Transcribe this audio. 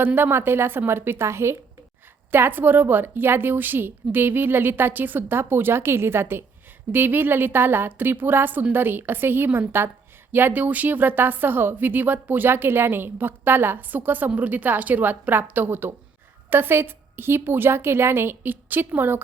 स्कंदमातेला समर्पित आहे. त्याचबरोबर या दिवशी देवी ललिताची सुद्धा पूजा केली जाते. देवी ललिताला त्रिपुरा सुंदरी असेही म्हणतात. या दिवशी व्रतासह विधिवत पूजा केल्याने भक्ताला सुख समृद्धीचा आशीर्वाद प्राप्त होतो. तसेच ही पूजा केल्याने इच्छित.